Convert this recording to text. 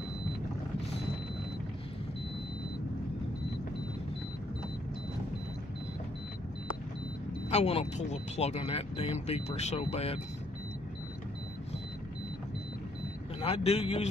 I want to pull the plug on that damn beeper so bad. And I do use